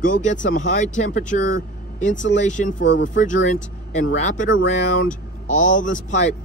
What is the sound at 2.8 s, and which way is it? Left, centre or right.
Speech, left.